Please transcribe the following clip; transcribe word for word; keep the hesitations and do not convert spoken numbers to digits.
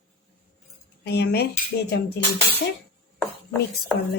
અહીંયા મેં બે ચમચી લીધી છે. મિક્સ કરી.